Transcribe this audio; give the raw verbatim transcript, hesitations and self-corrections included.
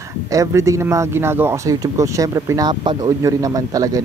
Everyday na mga ginagawa ko sa YouTube ko, syempre pinapanood nyo rin naman talaga.